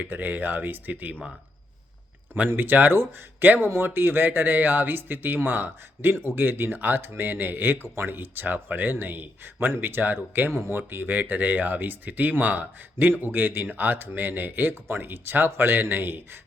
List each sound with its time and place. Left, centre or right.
0.0 s speech: right
2.3 s speech: right